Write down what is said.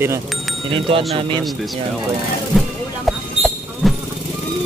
Hinintuan namin. Yan po.